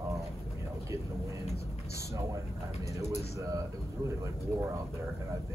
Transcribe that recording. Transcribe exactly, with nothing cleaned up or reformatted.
Um, you know, getting the wins, snowing. I mean, it was uh, it was really like war out there, and I think.